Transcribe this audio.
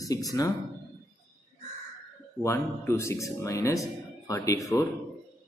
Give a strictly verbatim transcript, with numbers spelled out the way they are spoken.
சிக்ஸ்னா one two six minus forty four.